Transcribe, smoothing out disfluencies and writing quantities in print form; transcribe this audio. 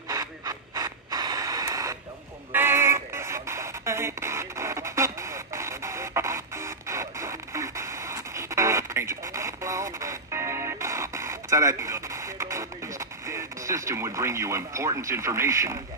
System would bring you important information.